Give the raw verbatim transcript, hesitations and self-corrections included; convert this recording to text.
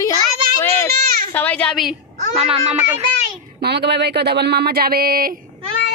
সবাই যাবি। মামা, মামাকে মামাকে বাই বাই করে দাও, বল মামা যাবে।